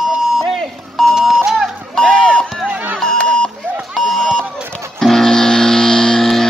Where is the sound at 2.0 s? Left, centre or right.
Centre.